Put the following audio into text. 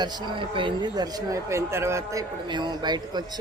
దర్శనం అయిపోయింది. దర్శనం అయిపోయిన తర్వాత ఇప్పుడు మేము బయటకు వచ్చి.